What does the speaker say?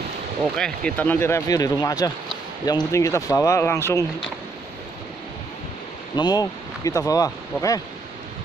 Oke, kita nanti review di rumah aja. Yang penting kita bawa langsung nemu, kita bawa. Oke.